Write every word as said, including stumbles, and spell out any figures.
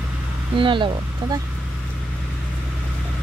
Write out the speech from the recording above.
No la voy a dar.